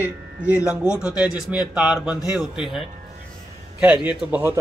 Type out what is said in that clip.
ये लंगोट होता है जिसमें ये तार बंधे होते हैं। खैर ये तो बहुत।